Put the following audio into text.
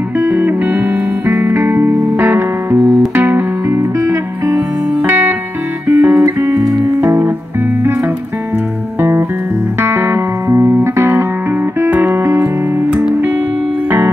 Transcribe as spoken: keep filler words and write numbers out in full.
(no speech)